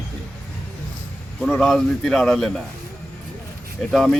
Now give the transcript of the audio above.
কোনো রাজনীতির আড়ালে না, এটা আমি।